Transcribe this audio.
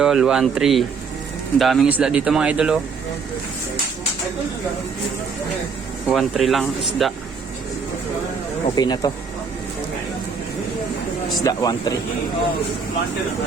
Idol, 1-3. Ang daming isda dito mga idol oh. 1-3 lang isda. Okay na to. Isda 1-3.